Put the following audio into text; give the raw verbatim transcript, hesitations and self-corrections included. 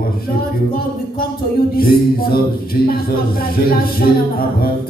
Lord God, we come to you this Jesus, morning. Jesus, J J. Abba.